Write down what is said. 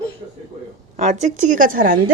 아, 찍찍이가 잘 안 돼?